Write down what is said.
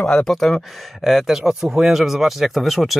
Ale potem też odsłuchuję, żeby zobaczyć, jak to wyszło, czy